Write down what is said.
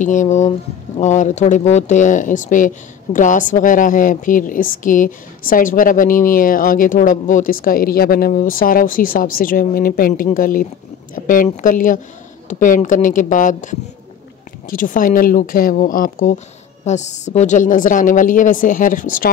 हैं वो, और थोड़े बहुत इस पर ग्रास वगैरह है, फिर इसकी साइड्स वगैरह बनी हुई हैं, आगे थोड़ा बहुत इसका एरिया बना हुआ है, वो सारा उसी हिसाब से जो है मैंने पेंटिंग कर ली, पेंट कर लिया। तो पेंट करने के बाद की जो फाइनल लुक है वो आपको बस बहुत जल्द नज़र आने वाली है। वैसे हर स्टार्ट।